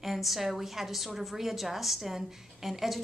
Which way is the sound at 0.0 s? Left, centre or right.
Centre.